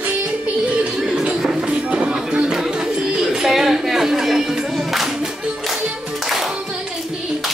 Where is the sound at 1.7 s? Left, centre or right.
Right.